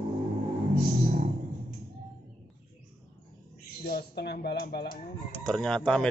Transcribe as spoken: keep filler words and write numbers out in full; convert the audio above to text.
Ya setengah balak-balak ngono. Ternyata.